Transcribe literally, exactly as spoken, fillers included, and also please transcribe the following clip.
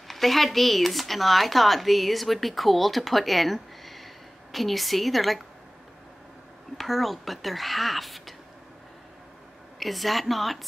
They had these, and I thought these would be cool to put in. Can you see? They're like pearled, but they're halved. Is that not